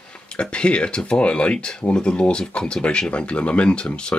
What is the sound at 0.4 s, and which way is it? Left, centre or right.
Speech, left.